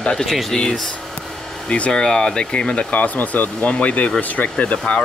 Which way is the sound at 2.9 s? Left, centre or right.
Left.